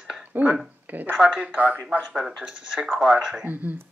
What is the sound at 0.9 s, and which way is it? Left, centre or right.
Speech, right.